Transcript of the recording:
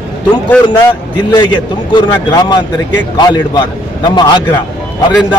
ತುಮಕೂರಿನ ಜಿಲ್ಲೆಗೆ, ತುಮಕೂರಿನ ಗ್ರಾಮಾಂತರಕ್ಕೆ ಕಾಲಿಡಬಾರ್ದು ನಮ್ಮ ಆಗ್ರಹ. ಅದರಿಂದ.